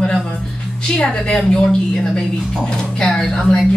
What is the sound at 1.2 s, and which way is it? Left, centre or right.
Speech, centre.